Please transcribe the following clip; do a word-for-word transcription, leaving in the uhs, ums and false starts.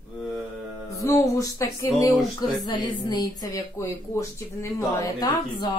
Е, Знову ж таки, не Знову ж таки, Укрзалізниця, в якої коштів немає, так, вони такі.